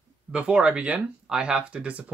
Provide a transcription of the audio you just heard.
Before I begin, I have to disappoint